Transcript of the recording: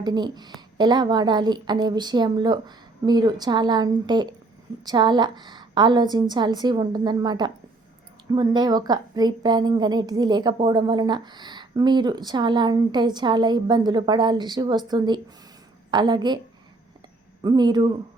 వాటిని ఎలా వాడాలి అనే విషయంలో మీరు చాలా అంటే చాలా ఆలోచించాల్సి ఉంటుందన్నమాట. ముందే ఒక ప్రీ ప్లానింగ్ అనేటిది లేకపోవడం వలన మీరు చాలా అంటే చాలా ఇబ్బందులు పడాల్సి వస్తుంది. అలాగే మీరు.